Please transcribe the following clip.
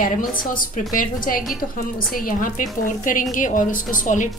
Caramel sauce prepare हो जाएगी तो हम उसे यहाँ पे पोर करेंगे और उसको सॉलिड।